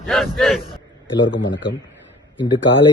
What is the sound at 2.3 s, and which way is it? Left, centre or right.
Speech, centre.